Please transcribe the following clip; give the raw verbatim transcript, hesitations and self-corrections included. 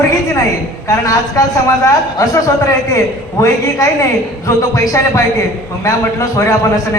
पोरगीची नाही, कारण आजकाल समाजात असं स्वतः येते, वैगी काही नाही, जो तो पैशाने पाहिजे. मग म्या म्हटलं, सोऱ्या, आपण असं नाही.